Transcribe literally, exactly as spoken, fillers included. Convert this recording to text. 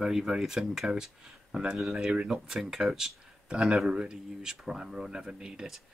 Very, very thin coat, and then layering up thin coats that I never really use primer or never need it.